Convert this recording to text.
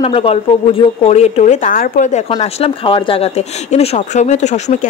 আমরা গল্প গুজব করে টোরে তারপরে তো এখন আসলাম খাওয়ার জায়গাতে। কিন্তু সবসময়।